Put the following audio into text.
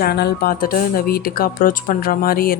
Channel பார்த்துட்டு இந்த வீட்டுக்கு அப்ரோச் பண்ணுற மாதிரி.